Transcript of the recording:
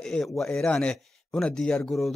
waa Iiraane una diyaar garowdo.